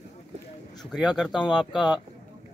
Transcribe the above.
शुक्रिया करता हूँ आपका।